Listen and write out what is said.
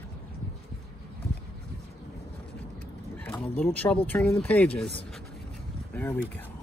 I'm having a little trouble turning the pages. There we go.